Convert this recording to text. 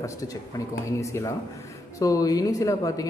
First check பண்ணிக்கோங்க இனிஷியலாக. So இனிஷியலாக பார்த்தீங்க.